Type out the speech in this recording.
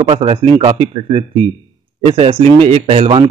पास wrestling काफी प्रचलित थी। इस रेसलिंग में एक पहलवान।